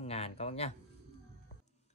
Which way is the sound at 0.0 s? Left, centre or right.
Centre.